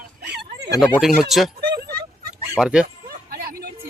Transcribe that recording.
একটা বোটিং হচ্ছে পার্কে।